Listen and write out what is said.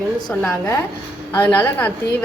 சொன்னாங்க. அதனால் நான் தீ.